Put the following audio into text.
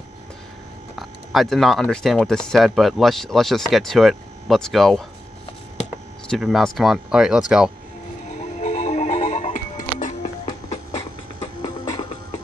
I did not understand what this said, but let's just get to it. Let's go. Stupid mouse, come on. Alright, let's go.